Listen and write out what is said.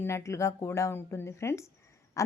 తిన్నట్లుగా కూడా ఉంటుంది ఫ్రెండ్స్.